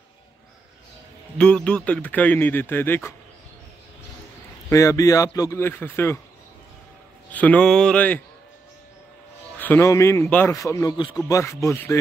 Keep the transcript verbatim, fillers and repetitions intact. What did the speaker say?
दूर दूर तक दिखाई नहीं देता है। देखो ये अभी आप लोग देख सकते हो, स्नो रहे, स्नो मीन बर्फ, हम लोग उसको बर्फ बोलते हैं।